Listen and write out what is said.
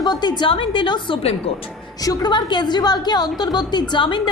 অন্তর্বর্তী জামিন দিল সুপ্রিম কোর্ট। শুক্রবার কেজরিওয়ালকে অন্তর্বর্তী জামিন।